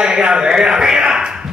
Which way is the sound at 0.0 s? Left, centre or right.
Right.